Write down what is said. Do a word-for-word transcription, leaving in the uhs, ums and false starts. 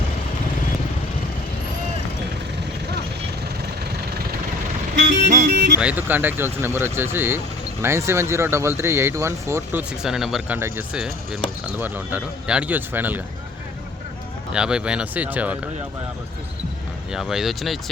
రైతు కాంటాక్ట్ చేయాల్సిన నెంబర్ వచ్చేసి nine seven zero double three eight one four two six అనే నెంబర్ కాంటాక్ట్ చేస్తే వీరు మీకు అందుబాటులో ఉంటారు. యాడికి వచ్చి ఫైనల్గా యాభై పైన వస్తే ఇచ్చేవాక? యాభై ఆరు వస్తే. యాభై ఐదు వచ్చినా ఇచ్చే.